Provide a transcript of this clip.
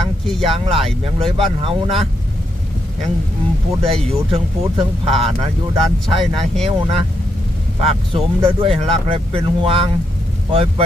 งขี้ยางหลายเมืองเลยบ้านเฮานะ ยังผู้ใดอยู่เทิงภูเทิงผานะ อยู่ด้านชายนะ เฮวนะ ฝากสมได้ด้วยรักและเป็นห่วง คอยไป